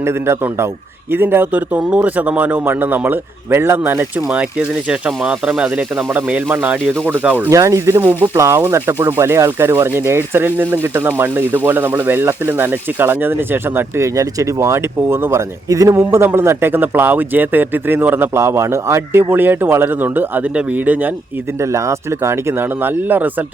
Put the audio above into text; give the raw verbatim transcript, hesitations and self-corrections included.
ഇതിന്റെ അകത്തുണ്ടാവും. ഇതിന്റെ അകത്തൊരു തൊണ്ണൂറ് ശതമാനവും മണ്ണ് നമ്മൾ വെള്ളം നനച്ച് മാറ്റിയതിന് ശേഷം മാത്രമേ അതിലേക്ക് നമ്മുടെ മേൽമണ്ണ് ആഡ് ചെയ്ത് കൊടുക്കാവുള്ളൂ. ഞാൻ ഇതിനു മുമ്പ് പ്ലാവ് നട്ടപ്പോഴും പല ആൾക്കാർ പറഞ്ഞ് നേഴ്സറിയിൽ നിന്നും കിട്ടുന്ന മണ്ണ് ഇതുപോലെ നമ്മൾ വെള്ളത്തിൽ നനച്ച് കളഞ്ഞതിന് ശേഷം നട്ട് കഴിഞ്ഞാൽ ചെടി വാടിപ്പോകുമെന്ന് പറഞ്ഞ്. ഇതിനു മുമ്പ് നമ്മൾ നട്ടേക്കുന്ന പ്ലാവ് J thirty three എന്ന് പറയുന്ന പ്ലാവാണ്. അടിപൊളിയായിട്ട് വളരുന്നുണ്ട്. അതിന്റെ വീഡിയോ ഞാൻ ഇതിന്റെ ലാസ്റ്റിൽ കാണിക്കുന്നതാണ്. നല്ല റിസൾട്ട്.